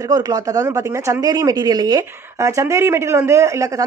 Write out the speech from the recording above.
ஒரு கிளாத். அதாவது பார்த்தீங்கன்னா சந்தேரி மெட்டீரியலையே, சந்தேரி மெட்டீரியல் வந்து இல்லை.